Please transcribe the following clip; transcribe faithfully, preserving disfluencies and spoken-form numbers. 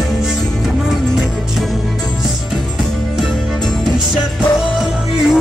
Come on, make a choice. He said, oh, you.